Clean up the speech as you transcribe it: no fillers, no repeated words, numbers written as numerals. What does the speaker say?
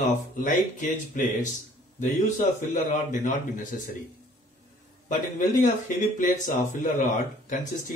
Of light cage plates, the use of filler rod may not be necessary. But in welding of heavy plates of filler rod consisting